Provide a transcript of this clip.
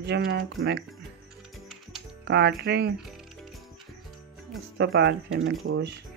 को मैं काट रही हूँ, उस तो बाद फिर मैं गोश्त।